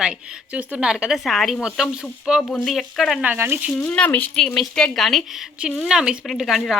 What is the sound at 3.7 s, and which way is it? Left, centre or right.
Speech, left.